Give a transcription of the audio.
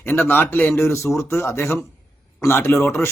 എന്റെ നാട്ടിലെ എന്റെ ഒരു സുഹൃത്ത്, അദ്ദേഹം നാട്ടിലൊരു ഓട്ടോറിക്ഷ